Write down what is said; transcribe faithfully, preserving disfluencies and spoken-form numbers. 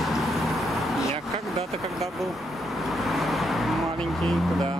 Я когда-то, когда был маленький, да.